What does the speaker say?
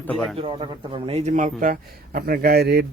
পারেন। অর্ডার করতে পারবেন। এই যে মালটা আপনার গায়ে রেড।